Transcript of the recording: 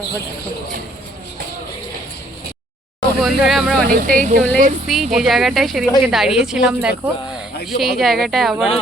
তো বন্ধুরা, আমরা অনেকটাই চলে এসেছি। যে জায়গাটায় সেদিনকে দাঁড়িয়েছিলাম দেখো, সেই জায়গাটায় আবারও।